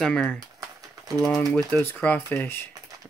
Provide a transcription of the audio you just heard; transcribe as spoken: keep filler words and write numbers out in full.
Summer, along with those crawfish.